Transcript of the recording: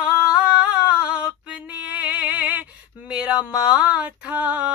आपने मेरा माथा।